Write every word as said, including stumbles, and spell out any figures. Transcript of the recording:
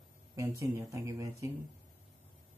bensin ya, tangki bensin.